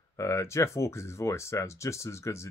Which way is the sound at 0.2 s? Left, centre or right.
Left.